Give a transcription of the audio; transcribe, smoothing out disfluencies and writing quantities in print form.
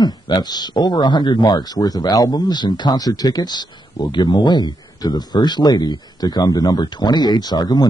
That's over 100 marks worth of albums and concert tickets. We'll give them away to the first lady to come to number 28 Saargemünd.